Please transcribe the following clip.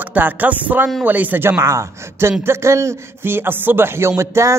وقتها قصرا وليس جمعا. تنتقل في الصبح يوم التاسع.